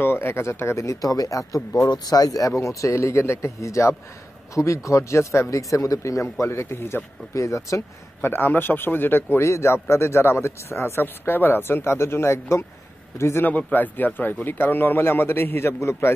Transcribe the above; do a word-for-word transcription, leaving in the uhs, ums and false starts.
এক হাজার টাকা দিয়ে নিতে হবে। এত বড় সাইজ এবং হচ্ছে এলিগেন্ট একটা হিজাব, খুবই গর্জিয়াস ফ্যাব্রিক্সের মধ্যে প্রিমিয়াম কোয়ালিটির একটা হিজাব পেয়ে যাচ্ছেন। বাট আমরা সবসময় যেটা করি যে আপনাদের যারা আমাদের সাবস্ক্রাইবার আছেন তাদের জন্য একদম রিজনেবল প্রাইস দেওয়ার ট্রাই করি, কারণ নর্মালি আমাদের এই হিজাবগুলো প্রাইস।